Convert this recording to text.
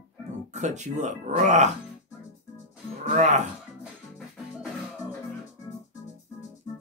I'm gonna cut you up. Rah. Rah.